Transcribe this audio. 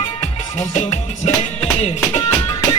Sazımın telleri.